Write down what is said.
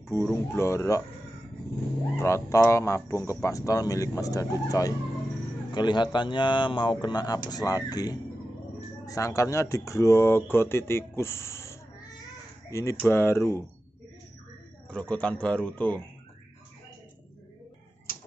Burung blorok trotol mabung ke pastol milik Mas Dadu coy. Kelihatannya mau kena apes lagi. Sangkarnya digrogoti tikus. Ini baru grogotan baru tuh.